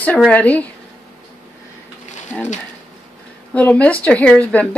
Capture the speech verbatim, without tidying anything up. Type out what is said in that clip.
Already. And little mister here's been